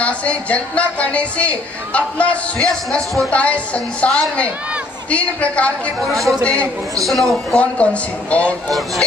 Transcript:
से जल्पना करने से अपना सुयश नष्ट होता है। संसार में तीन प्रकार के पुरुष होते हैं, सुनो कौन कौन से। कौन कौन से?